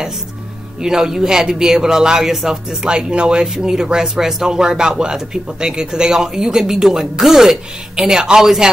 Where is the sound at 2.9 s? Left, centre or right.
Right; by 7.5 s centre.